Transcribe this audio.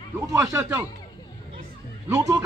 Nokuti washata, nokuti.